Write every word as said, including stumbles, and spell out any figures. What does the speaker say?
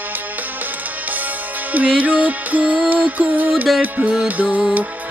외롭고 고달프도.